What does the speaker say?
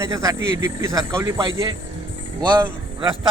याच्यासाठी डिप्पी सरकवली पाहिजे व रस्ता.